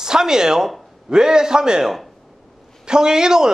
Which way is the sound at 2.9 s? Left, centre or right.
Right.